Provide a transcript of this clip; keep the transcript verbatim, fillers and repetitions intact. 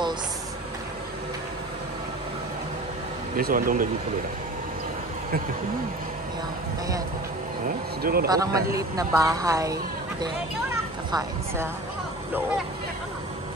This one don't let you put it. Yeah, ayan. Huh? Parang maliit na bahay. Then, kakain sa loob.